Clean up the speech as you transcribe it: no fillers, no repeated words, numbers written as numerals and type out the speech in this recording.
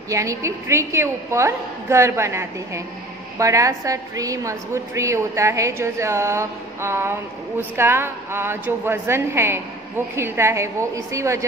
यानी कि ट्री के ऊपर घर बनाते हैं। बड़ा सा ट्री, मजबूत ट्री होता है जो उसका जो वज़न है वो खिलता है, वो इसी वजह।